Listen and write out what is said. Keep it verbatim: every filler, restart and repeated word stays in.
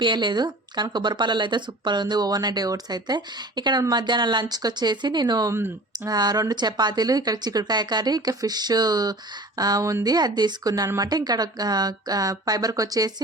అనిపించలేదు. కానీ కొబ్బరి పాలలో అయితే సూపర్ ఉంది over night oats అయితే. ఇక్కడ మధ్యాహ్నం లంచ్కి వచ్చేసి నేను రెండు చపాతీలు, ఇక్కడ చిక్కుడుకాయ కర్రీ, ఇక్కడ ఫిష్ ఉంది, అది తీసుకున్నాను అనమాట. ఇక్కడ ఫైబర్కి వచ్చేసి.